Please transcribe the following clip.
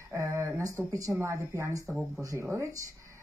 Nastupit će mladi pijanista Vuk Božilović.